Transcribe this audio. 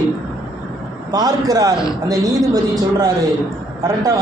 பார்க்கிறார். அந்த நீதிபதி சொல்றாரு, கரெக்டா.